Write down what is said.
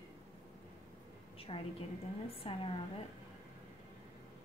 Try to get it in the center of it.